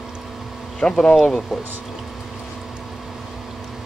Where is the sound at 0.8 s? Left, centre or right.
Centre.